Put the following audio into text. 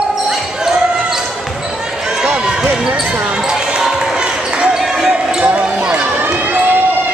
Sub is getting her some.